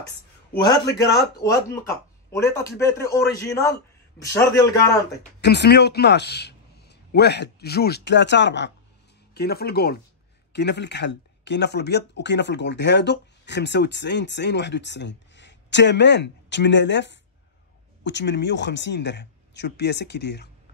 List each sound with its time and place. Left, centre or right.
0.0 s a sound: centre
1.4 s a man's voice: centre
5.4 s speech: left